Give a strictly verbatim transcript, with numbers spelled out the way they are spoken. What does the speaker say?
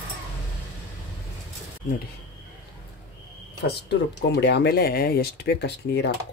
ನೋಡಿ, ಫಸ್ಟು ರುಬ್ಕೊಂಬಿಡಿ, ಆಮೇಲೆ ಎಷ್ಟು ಬೇಕು ಅಷ್ಟು ನೀರು ಹಾಕೊ.